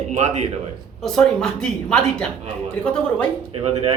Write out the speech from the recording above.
মাদি এটা ভাই। ও সরি, মাদি, মাদিটা। হ্যাঁ, মাদি। এটা কত বড় ভাই? এই মাদিটা।